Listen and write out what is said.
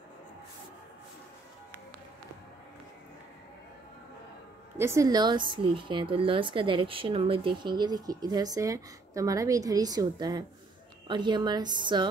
जैसे लस लिखे हैं तो लस का डायरेक्शन हम लोग देखेंगे, देखिए इधर से है तो हमारा भी इधर ही से होता है। और ये हमारा स।